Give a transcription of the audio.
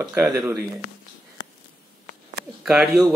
पक्का जरूरी है। कार्डियो।